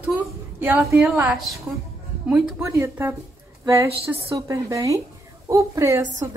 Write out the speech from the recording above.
E ela tem elástico, muito bonita, veste super bem. O preço